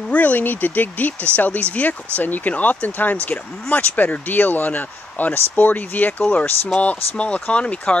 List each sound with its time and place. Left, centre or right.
0.1 s speech: left